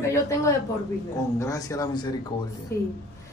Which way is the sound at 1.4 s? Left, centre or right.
Centre.